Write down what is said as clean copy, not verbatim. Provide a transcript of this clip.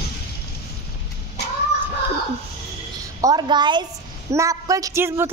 और गाइस मैं आपको एक चीज़ बता।